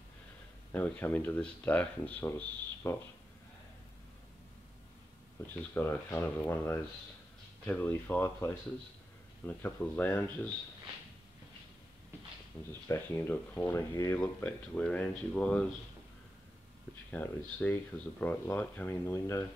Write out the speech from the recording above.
Now we come into this darkened sort of spot, which has got a kind of one of those pebbly fireplaces and a couple of lounges. I'm just backing into a corner here, look back to where Angie was, which you can't really see because of the bright light coming in the window.